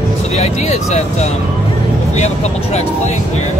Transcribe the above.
So the idea is that if we have a couple tracks playing here,